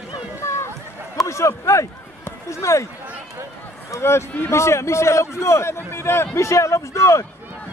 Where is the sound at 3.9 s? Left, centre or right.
Left.